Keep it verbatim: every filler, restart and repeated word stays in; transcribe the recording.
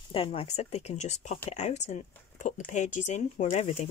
Then, like I said, they can just pop it out and put the pages in wherever they